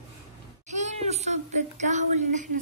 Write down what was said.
الحين نصب القهوة اللي نحن.